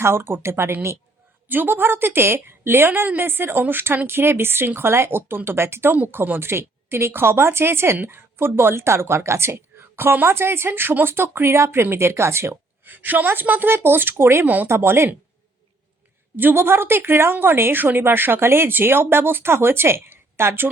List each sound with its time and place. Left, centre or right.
0.0 s speech: right
1.5 s speech: right
12.8 s speech: right
14.4 s speech: right
14.7 s speech: right
16.4 s speech: right